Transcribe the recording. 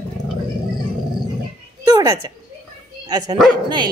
तू हटा। अच्छा नहीं।